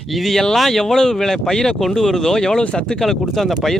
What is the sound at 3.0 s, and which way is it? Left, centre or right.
Speech, centre.